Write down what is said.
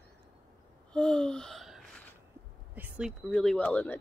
I sleep really well in the